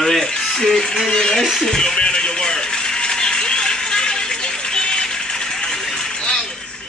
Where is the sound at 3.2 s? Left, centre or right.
Left.